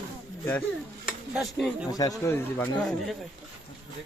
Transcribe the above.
শেষ। শেষ নি? শেষ করে দিয়েছি, বাংলা।